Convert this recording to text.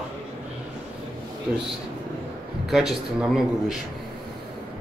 То есть качество намного выше.